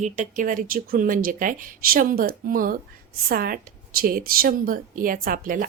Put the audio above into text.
ही टक्केवारीची खूण म्हणजे काय? 100. मग 60/100 याचा आपल्याला.